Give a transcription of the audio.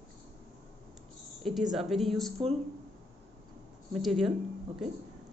It is a very useful material, okay.